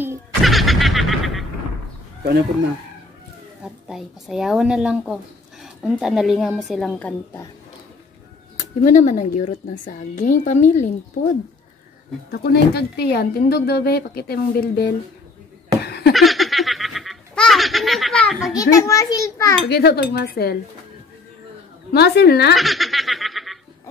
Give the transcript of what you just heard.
Ikaw na po na. Patay, pasayawan na lang ko. Unta nalinga mo silang kanta. Di mo naman ang giurot ng saging, pamilin pod. Tako na yung kagtiyan, tindog daw be, pakita mong bilbil. Pa, tindog pa, pakita masil pa. Pakita pag masel. Masel na?